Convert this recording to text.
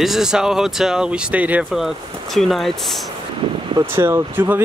This is our hotel. We stayed here for 2 nights. Hotel Djúpavík.